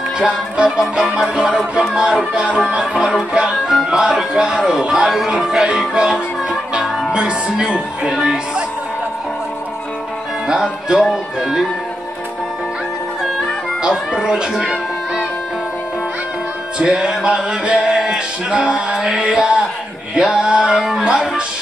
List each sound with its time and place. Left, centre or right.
0.2 s music: centre
1.2 s speech: centre
1.5 s speech: centre
2.3 s music: centre
2.8 s speech: centre
10.4 s speech: centre
11.0 s speech: centre
13.8 s music: centre
14.5 s music: centre
16.7 s music: centre
18.9 s speech: centre
20.7 s speech: centre
21.0 s speech: centre